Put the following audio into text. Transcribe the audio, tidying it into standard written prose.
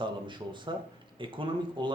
Sağlamış olsa ekonomik olarak.